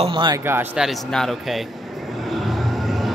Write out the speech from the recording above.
Oh my gosh, that is not okay.